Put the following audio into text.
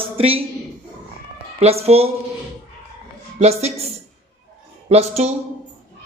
3 plus 4 plus 6 plus 2.